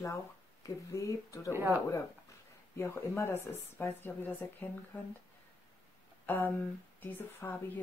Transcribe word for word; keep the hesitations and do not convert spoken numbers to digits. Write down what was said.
Schlauch gewebt oder, Ja. oder, oder wie auch immer das ist. Weiß nicht, ob ihr das erkennen könnt. Ähm, diese Farbe hier.